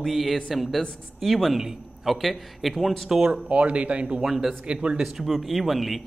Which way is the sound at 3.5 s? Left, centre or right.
Right.